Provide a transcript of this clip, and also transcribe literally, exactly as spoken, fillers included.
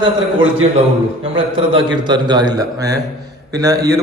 അത്ര ക്വാളിറ്റി ഉണ്ടാവുള്ളൂ. നമ്മൾ എത്ര ഇതാക്കി എടുത്താലും കാര്യമില്ല. ഏഹ് പിന്നെ ഈ ഒരു.